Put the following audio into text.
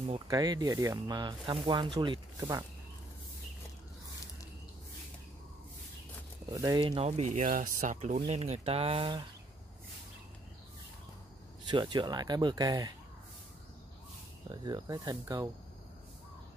Một cái địa điểm tham quan du lịch các bạn. Ở đây nó bị sạt lún nên người ta sửa chữa lại cái bờ kè ở giữa cái thần cầu.